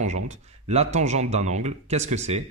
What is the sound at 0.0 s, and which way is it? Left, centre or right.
Speech, centre.